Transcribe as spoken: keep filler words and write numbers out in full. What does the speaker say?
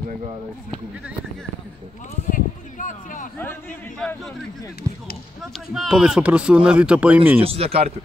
Powiedz po prostu, nazwij to po imieniu. Karty.